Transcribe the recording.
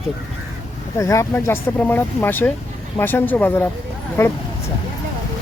आता ह्या आपल्या जास्त प्रमाणात माशांचो बाजार फळ.